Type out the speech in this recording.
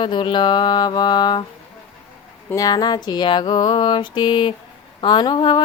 दुर्लभ. ज्ञानाची या गोष्टी अनुभव.